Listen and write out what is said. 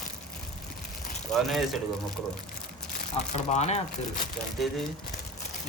బాగానే వేసాడు ముక్కలు. అక్కడ బాగానే వేస్తారు. ఎంత ఇది?